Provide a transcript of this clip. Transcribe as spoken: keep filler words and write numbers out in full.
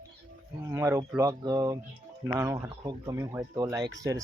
મારો બ્લોગ નાનો હરખો ગમ્યો હોય તો લાઈક, શેર.